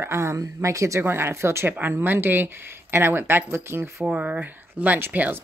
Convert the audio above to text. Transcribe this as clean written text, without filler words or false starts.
My kids are going on a field trip on Monday, and I went back looking for lunch pails.